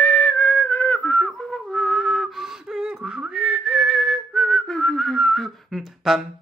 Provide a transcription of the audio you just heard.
Pam.